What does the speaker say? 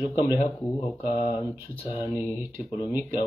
Kamle haku, hauka ntsutsaha nihite polémique,